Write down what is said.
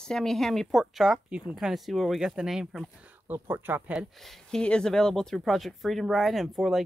Sammy Hammy Porkchop. You can kind of see where we got the name from, little pork chop head. He is available through Project Freedom Ride and 4 Leg.